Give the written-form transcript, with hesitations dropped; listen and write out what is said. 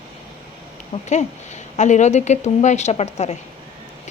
Okay, ಅಲ್ಲಿರೋದಕ್ಕೆ ತುಂಬ ಇಷ್ಟಪಡ್ತಾರೆ.